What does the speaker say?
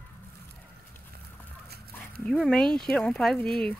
You were mean. She don't want to play with you.